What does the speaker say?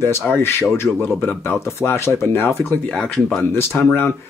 This, I already showed you a little bit about the flashlight, but now if we click the action button this time around,